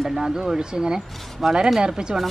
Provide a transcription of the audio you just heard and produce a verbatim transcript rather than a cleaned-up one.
ഉണ്ടല്ലോ, അതും ഒഴിച്ചിങ്ങനെ വളരെ നേർപ്പിച്ച് വേണം.